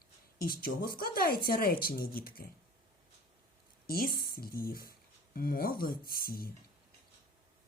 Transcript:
Із чого складається речення, дітки? Із слів. Молодці.